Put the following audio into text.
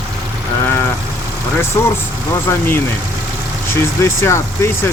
Ресурс до заміни 60 тисяч.